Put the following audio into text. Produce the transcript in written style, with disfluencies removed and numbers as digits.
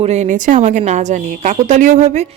করে এনেছে আমাকে না জানিয়ে, কাকতালীয়ভাবে।